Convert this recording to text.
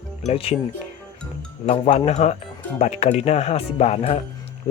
แล้วชิง รางวัลนะฮะ บัตร Garena 50 บาทนะฮะ